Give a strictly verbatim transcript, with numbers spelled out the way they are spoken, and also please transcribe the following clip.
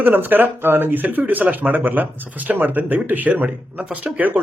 ನಮಸ್ಕಾರ. ಆ, ನಂಗೆ ಈ ಸೆಲ್ಫಿ ವಿಡಿಯೋಸ್ ಎಲ್ಲ ಅಷ್ಟು ಮಾಡಕ್ ಬರಲ್ಲ. So first time ಮಾಡ್ತೇನೆ, ದಯವಿಟ್ಟು ಶೇರ್ ಮಾಡಿ. ನಾನು ಫಸ್ಟ್ ಟೈಮ್ ಕೇಳ್ಕೊಳ್ತಾ.